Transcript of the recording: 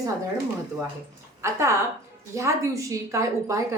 साधारण महत्त्व आहे. आता ह्या दिवशी काय उपाय?